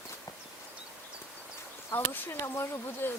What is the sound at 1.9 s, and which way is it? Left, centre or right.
Speech, left.